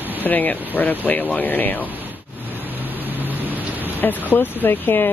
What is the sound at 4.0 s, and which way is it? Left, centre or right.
Speech, left.